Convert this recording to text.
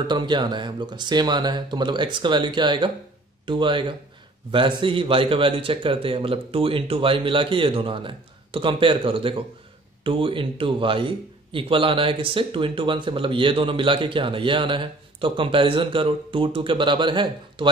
Term क्या आना है हम लोग का, सेम आना है, तो मतलब x का वैल्यू क्या आएगा, 2 आएगा। वैसे ही y का वैल्यू चेक करते हैं, मतलब 2 इंटू वाई मिला के ये दोनों आना है, तो कंपेयर करो, देखो 2 into Y equal आना है किससे, 2 इंटू 1 से, मतलब ये दोनों मिला के क्या आना है, ये आना है। तो अब कंपैरिजन करो, 2 2 के बराबर है तो।